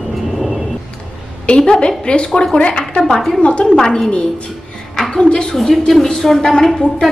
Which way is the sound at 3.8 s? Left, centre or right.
Centre.